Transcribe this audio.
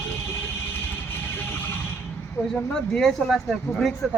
ওই জন্য দিয়ে চলে আসতে হয়, খুব রিস্কে।